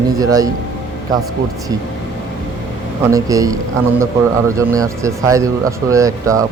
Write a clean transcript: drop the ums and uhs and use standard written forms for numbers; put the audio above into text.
নিজেরাই কাজ করছি। অনেকেই আনন্দ করার জন্য আসছে। সাইদুর আসলে একটা।